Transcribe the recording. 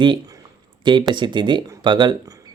தேய்பிறை திதி பகல்.